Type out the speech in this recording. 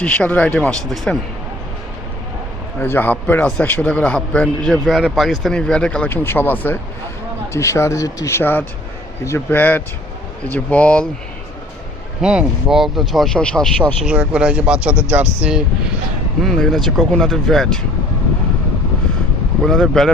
টি শার্টের আইটেম আসছে, দেখছেন? এই যে হাফ প্যান্ট আছে 100 টাকা করে হাফ প্যান্ট। এই যে ব্যাট, পাকিস্তানি ব্যাটের কালেকশন সব আছে। টি শার্ট, এই যে টি শার্ট, এই যে ব্যাট, এই যে বল, বল তো 600, 700, 800 টাকা করে। এই যে বাচ্চাদের জার্সি, এখানে হচ্ছে কোকোনাটের ব্যাট, কোকোনাটের ব্যাটের।